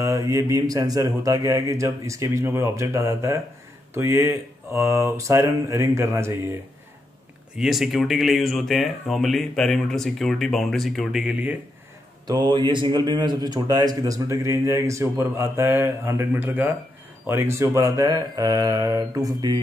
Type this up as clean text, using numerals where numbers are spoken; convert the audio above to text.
ये beam sensor होता क्या है कि जब इसके बीच में कोई ऑब्जेक्ट आ जाता है तो ये सायरन रिंग करना चाहिए। ये सिक्योरिटी के लिए यूज़ होते हैं normally, perimeter security, boundary security के लिए। तो ये सिंगल बीम है, सबसे छोटा है, इसकी 10 मीटर की रेंज है। इससे ऊपर आता है 100 मीटर का और एक इससे ऊपर आता है 250।